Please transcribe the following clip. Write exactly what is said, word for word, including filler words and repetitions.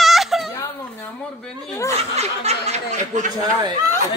Ya no, mi amor, vení. Escucha, eh.